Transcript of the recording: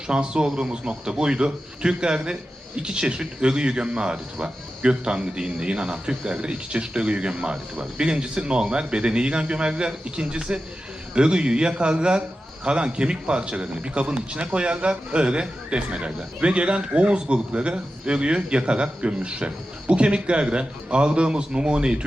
Şanslı olduğumuz nokta buydu. Türklerde iki çeşit ölüyü gömme adeti var. Gök Tanrı dinine inanan Türklerde iki çeşit ölüyü gömme adeti var. Birincisi normal bedeniyle gömerler. İkincisi ölüyü yakarlar, kalan kemik parçalarını bir kabın içine koyarlar, öyle defnederler. Ve gelen Oğuz grupları ölüyü yakarak gömmüşler. Bu kemiklerden aldığımız numune-i.